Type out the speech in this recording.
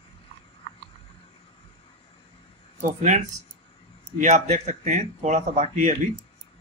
तो फ्रेंड्स ये आप देख सकते हैं थोड़ा सा बाकी है अभी।